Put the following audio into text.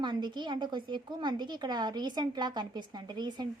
మందికి అంటే కొంచెం ఎక్కువ మందికి ఇక్కడ రీసెంట్లా కనిపిస్తుంది. అంటే రీసెంట్.